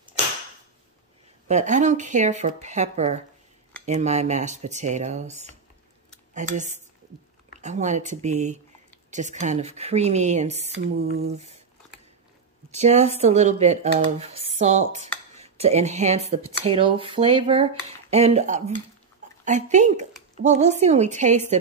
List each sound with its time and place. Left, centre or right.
1.5 s speech: right
11.0 s a sound: right
12.7 s speech: right